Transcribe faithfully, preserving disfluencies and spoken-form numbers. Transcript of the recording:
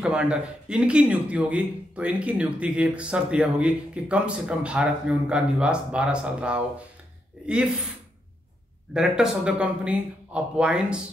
Commander, इनकी नियुक्ति होगी तो इनकी नियुक्ति की एक शर्त यह होगी कि कम से कम भारत में उनका निवास बारह साल रहा हो। If directors of the company appoints।